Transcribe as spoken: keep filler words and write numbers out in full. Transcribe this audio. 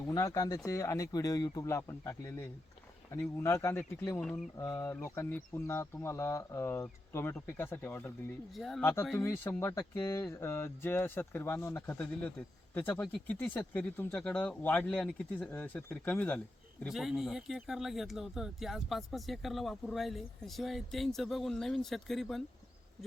उन्हाळ कांद्याचे अनेक व्हिडिओ यूट्यूबला आपण टाकलेले आहेत आणि उन्हाळ कांदे टिकले म्हणून अं, लोकांनी पुन्हा तुम्हाला अं, टोमॅटो पिकासाठी ऑर्डर दिली. ज्या लोकांनी- आता तुम्ही शंभर टक्के अं, जे शेतकरी बांधवांना खतं दिले होते त्याच्यापैकी किती शेतकरी तुमच्याकडं वाढले आणि किती अं, शेतकरी कमी झाले रिपोर्टनुसार? ज्यांनी एक एकरला घेतलं होतं ते आज पाच पाच एकरला वापरू राहिले आणि शिवाय त्यांचं बघून नवीन शेतकरी पण.